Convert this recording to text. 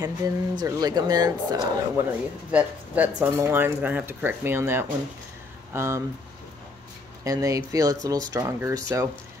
Tendons or ligaments. I don't know, one of the vets on the line is going to have to correct me on that one. And they feel it's a little stronger, so.